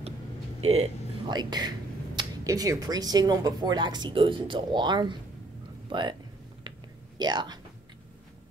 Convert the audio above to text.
It like gives you a pre-signal before it actually goes into alarm. But yeah.